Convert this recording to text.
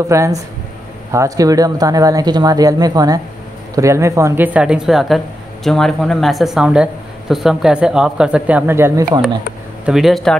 Friends, आज की video में बताने वाले हैं कि जो हमारा Realme phone है, तो Realme phone की सेटिंग्स पे आकर जो हमारे फ़ोन में मैसेज साउंड है तो उसको हम कैसे ऑफ कर सकते हैं अपने Realme phone में। तो वीडियो स्टार्ट।